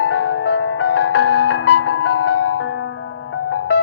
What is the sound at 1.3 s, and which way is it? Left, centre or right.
Music, left.